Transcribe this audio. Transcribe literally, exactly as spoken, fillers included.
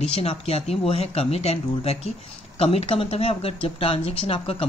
Condition आपकी आती है वो है commit and roll back की। कमिट का मतलब है अगर जब ट्रांजेक्शन आपका।